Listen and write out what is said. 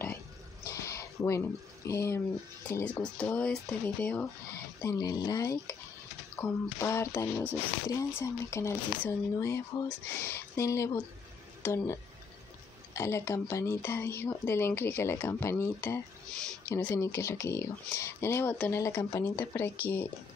Ahí. Bueno, si les gustó este video, denle like, compártanlo, suscríbanse a mi canal si son nuevos, denle botón a la campanita, digo, denle click a la campanita, que no sé ni qué es lo que digo. Denle botón a la campanita para que